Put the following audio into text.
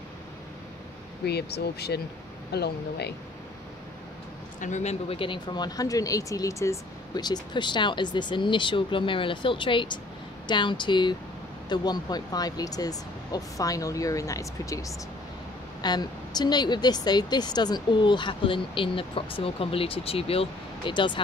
Reabsorption along the way. And remember, we're getting from 180 litres, which is pushed out as this initial glomerular filtrate, down to the 1.5 litres of final urine that is produced. To note with this though, this doesn't all happen in the proximal convoluted tubule. It does happen